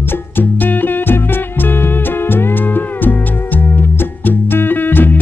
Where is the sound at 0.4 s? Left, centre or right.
Left.